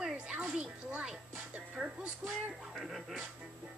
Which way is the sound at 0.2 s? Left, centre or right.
Centre.